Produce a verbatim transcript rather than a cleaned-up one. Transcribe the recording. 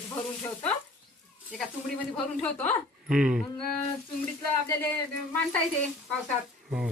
भरून ठेवतो, एका चुंबडीमध्ये भरून ठेवतो. हम्म. मग चुंबडीतलं आपल्याला मांडता येते पावसात. हो.